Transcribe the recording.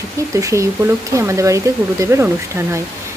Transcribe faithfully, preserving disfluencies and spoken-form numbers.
তো সেই উপলক্ষে আমাদের বাড়িতে গুরুদেবের অনুষ্ঠান হয়।